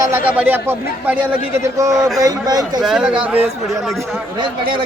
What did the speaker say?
लगा बढ़िया, पब्लिक बढ़िया लगी कि तेरे को? बैल बैल कैसे लगा? रेस बढ़िया लगी. रेस बढ़िया.